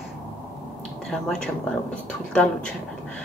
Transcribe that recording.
Դրա համար չեմ կարող ինձ թույլ տալ ու չեմ էլ։